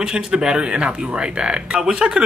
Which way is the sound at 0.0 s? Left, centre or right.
Centre.